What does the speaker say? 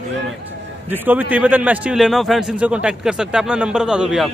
जिसको भी Tibetan mastiff लेना हो फ्रेंड्स इनसे कॉन्टैक्ट कर सकते हैं। अपना नंबर बता दो भैया आप।